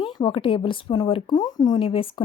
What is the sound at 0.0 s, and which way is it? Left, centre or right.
Speech, centre.